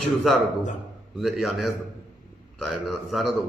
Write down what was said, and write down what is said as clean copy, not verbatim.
U zaradu. Da. Ne, ja ne znam. Ta je zarada.